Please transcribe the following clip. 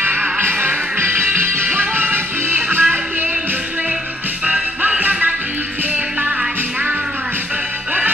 让我们去海边游水，忘掉那一切烦恼。我们。